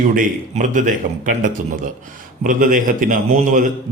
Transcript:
മൃതദേഹം കണ്ടെത്തുന്നത്. മൃതദേഹത്തിന് 3